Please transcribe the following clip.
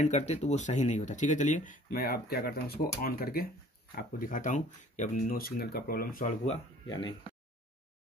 करते तो वो सही नहीं होता। ठीक है, चलिए मैं अब क्या करता हूँ, उसको ऑन करके आपको दिखाता हूँ कि अब नो सिग्नल का प्रॉब्लम सॉल्व हुआ या नहीं।